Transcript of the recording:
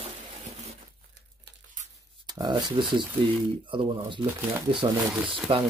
So this is the other one I was looking at. This I know is a Spanish.